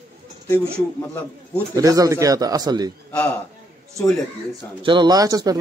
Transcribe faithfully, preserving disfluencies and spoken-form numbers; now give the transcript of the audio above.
तुम वुचो मतलब रिजल्ट क्या था असल। आ सहूलियत इंसान। चलो लास्टस पे।